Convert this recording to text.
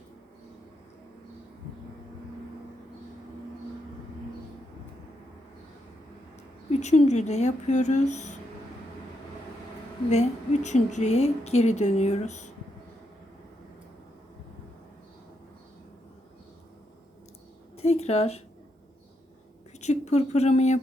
Üçüncüyü de yapıyoruz ve üçüncüye geri dönüyoruz. Tekrar küçük pırpırımı yapıyorum.